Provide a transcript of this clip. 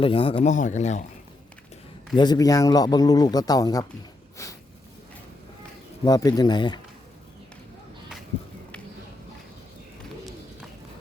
รถหยังเขาก็มาฮอดกันแล้ว เดี๋ยวสิไปย่างเลาะเบิ่งลูกๆเต้าๆกันครับ ว่าเป็นจังไหน